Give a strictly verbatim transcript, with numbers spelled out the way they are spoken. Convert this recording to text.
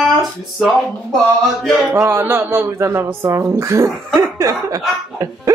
Somebody. Oh, not more with another song.